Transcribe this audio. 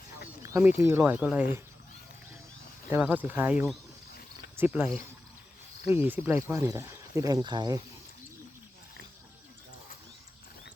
เขามีที100กว่าไร่ แต่ว่าเขาสิขายอยู่10ไร่ หรือ20ไร่พอนี่แหละสิแบ่งขาย